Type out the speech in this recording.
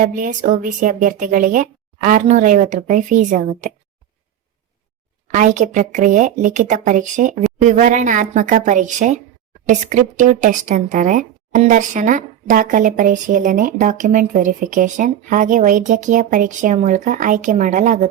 EWS, OBC ಅಭ್ಯರ್ಥಿಗಳಿಗೆ ₹650 fees ಆಗುತ್ತೆ. ಆಯ್ಕೆ ಪ್ರಕ್ರಿಯೆ: ಲಿಖಿತ ಪರೀಕ್ಷೆ, ವಿವರಣಾತ್ಮಕ ಪರೀಕ್ಷೆ, ಡಿಸ್ಕ್ರಿಪ್ಟಿವ್ ಟೆಸ್ಟ್ ಅಂತಾರೆ, ಸಂದರ್ಶನ, ದಾಖಲೆ ಪರಿಶೀಲನೆ, ಡಾಕ್ಯುಮೆಂಟ್ ವೆರಿಫಿಕೇಶನ್ ಹಾಗೆ ವೈದ್ಯಕೀಯ ಪರೀಕ್ಷೆಯ ಮೂಲಕ ಆಯ್ಕೆ ಮಾಡಲಾಗುತ್ತೆ.